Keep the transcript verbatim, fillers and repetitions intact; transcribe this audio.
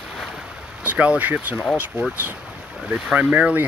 Scholarships in all sports. Uh, they primarily